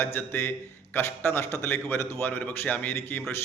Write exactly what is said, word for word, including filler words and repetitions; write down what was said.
രാജ്യത്തെ കഷ്ടനഷ്ടത്തിലേക്ക് വരുത്തുവാൻ ഒരുപക്ഷെ അമേരിക്കയും റഷ്യയും.